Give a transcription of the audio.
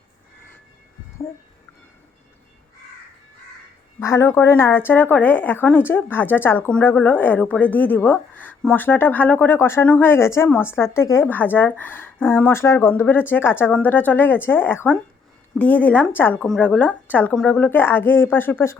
ভালো করে নাড়াচাড়া করে এখন এই যে ভাজা চাল কুমড়াগুলো এর উপরে দিয়ে দিব। মশলাটা ভালো করে কষানো হয়ে গেছে, মশলার থেকে ভাজার মশলার গন্ধ বেরোচ্ছে, কাঁচা গন্ধটা চলে গেছে। এখন দিয়ে দিলাম চাল কুমড়াগুলো। চাল কুমড়াগুলোকে আগে এই পাশ ওই পাশ।